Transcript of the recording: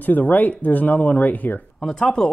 To the right, there's another one right here. On the top of the